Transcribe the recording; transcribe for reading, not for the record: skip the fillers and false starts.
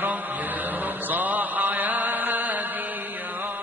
رب، صاح يا هادي يا.